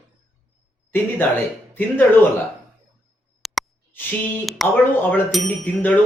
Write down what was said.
ತಿಂದಿದ್ದಾಳೆ, ತಿಂದಳು ಅಲ್ಲ. ಶಿ, ಅವಳು ಅವಳ ತಿಂಡಿ ತಿಂದಳು.